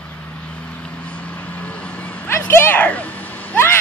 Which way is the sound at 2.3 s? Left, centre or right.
Left.